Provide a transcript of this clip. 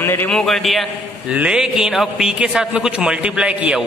हमने रिमूव कर दिया, लेकिन अब P के साथ में कुछ मल्टीप्लाई किया।